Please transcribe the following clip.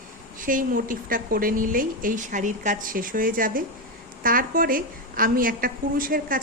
সেই মোটিফটা করে নিলেই এই শাড়ির কাজ শেষ হয়ে যাবে। তারপরে আমি একটা কুরুশের কাজ।